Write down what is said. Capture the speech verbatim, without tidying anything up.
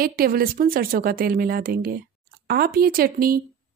एक टेबलस्पून सरसों का तेल मिला देंगे। आप ये चटनी